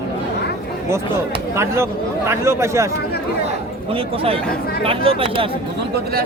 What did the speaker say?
গোস্ত কাটলেও কাটলেও পয়সা আসে, উনি কোষাই কাটলেও পয়সা আসে। ওজন।